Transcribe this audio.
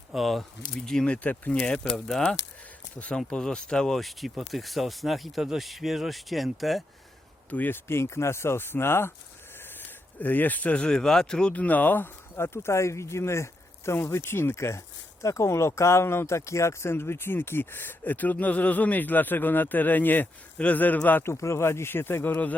O, widzimy te pnie, prawda? To są pozostałości po tych sosnach i to dość świeżo ścięte. Tu jest piękna sosna, jeszcze żywa, trudno. A tutaj widzimy tą wycinkę. Taką lokalną, taki akcent wycinki. Trudno zrozumieć, dlaczego na terenie rezerwatu prowadzi się tego rodzaju.